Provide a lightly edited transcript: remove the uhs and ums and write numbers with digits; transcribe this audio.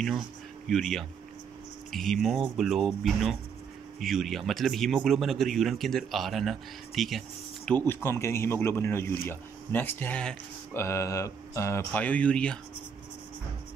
हीमोग्लोबिनो urea मतलब haemoglobin अगर urine के अंदर आ रहा है ना, ठीक है, तो उसको हम कहेंगे हीमोग्लोबिनोयूरिया। नेक्स्ट है पायोयूरिया।